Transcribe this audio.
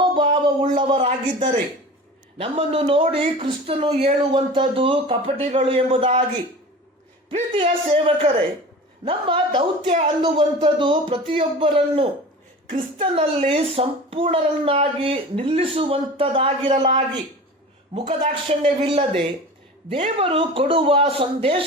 ಮನೋಭಾವವುಳ್ಳವರಾಗಿದ್ದರೆ ನಮ್ಮನ್ನು ನೋಡಿ ಕ್ರಿಸ್ತನು ಹೇಳುವಂಥದ್ದು ಕಪಟಿಗಳು ಎಂಬುದಾಗಿ. ಪ್ರೀತಿಯ ಸೇವಕರೇ, ನಮ್ಮ ದೌತ್ಯ ಅನ್ನುವಂಥದ್ದು ಪ್ರತಿಯೊಬ್ಬರನ್ನು ಕ್ರಿಸ್ತನಲ್ಲಿ ಸಂಪೂರ್ಣರನ್ನಾಗಿ ನಿಲ್ಲಿಸುವಂಥದ್ದಾಗಿರಲಾಗಿ ಮುಖದಾಕ್ಷಣ್ಯವಿಲ್ಲದೆ ದೇವರು ಕೊಡುವ ಸಂದೇಶ.